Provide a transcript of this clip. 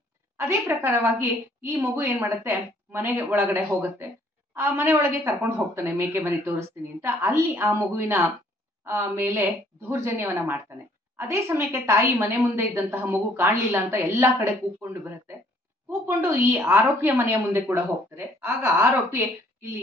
ಅದೇ ಪ್ರಕಾರವಾಗಿ ಈ ಮಗು ಏನು ಮಾಡುತ್ತೆ, ಮನೆಗೆ ಒಳಗಡೆ ಹೋಗುತ್ತೆ. ಆ ಮನೆ ಒಳಗೆ ಕರ್ಕೊಂಡು ಹೋಗ್ತಾನೆ, ಮೇಕೆ ಮರಿ ತೋರಿಸ್ತೀನಿ ಅಂತ. ಅಲ್ಲಿ ಆ ಮಗುವಿನ ಮೇಲೆ ದೌರ್ಜನ್ಯವನ್ನು ಮಾಡ್ತಾನೆ. ಅದೇ ಸಮಯಕ್ಕೆ ತಾಯಿ ಮನೆ ಮುಂದೆ ಇದ್ದಂತಹ ಮಗು ಕಾಣಲಿಲ್ಲ ಅಂತ ಎಲ್ಲ ಕಡೆ ಕೂಗ್ಕೊಂಡು ಬರುತ್ತೆ. ಕೂಗ್ಕೊಂಡು ಈ ಆರೋಪಿಯ ಮನೆಯ ಮುಂದೆ ಕೂಡ ಹೋಗ್ತಾರೆ. ಆಗ ಆರೋಪಿ ಇಲ್ಲಿ